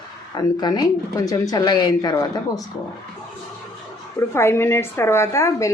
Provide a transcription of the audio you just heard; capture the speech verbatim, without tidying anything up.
అందుకని కొంచెం చల్లగా అయిన తర్వాత పోసుకోవాలి. ఇప్పుడు ఫైవ్ మినిట్స్ తర్వాత బెల్లం.